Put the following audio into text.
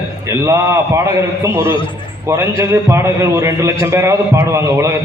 எல்லா பாடகருக்கும் ஒரு குறைஞ்சது பாடகர்கள் ஒரு 2 லட்சம் பேராவது பாடுவாங்க உலகத்தில்.